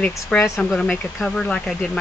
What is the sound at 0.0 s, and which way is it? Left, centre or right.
Speech, centre.